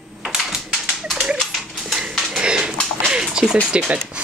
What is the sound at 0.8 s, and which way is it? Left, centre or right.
Dog, centre.